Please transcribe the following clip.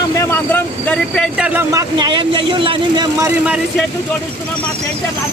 మేము అందరం గరీబ్ పెయింటర్లం, మాకు న్యాయం చెయ్యాలని మేము మరీ మరీ చేతులు జోడిస్తున్నాం. మా పెయింటర్లు.